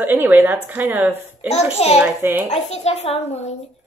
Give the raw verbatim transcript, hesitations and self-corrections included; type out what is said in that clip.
Anyway, that's kind of interesting, Okay, I think. I think I found mine.